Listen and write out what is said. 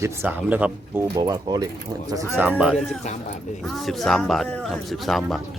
13 นะครับ ปู่บอกว่าขอเลขสัก 13 บาท เหรียญ 13 บาทเลย 13 บาทครับ 13 บาท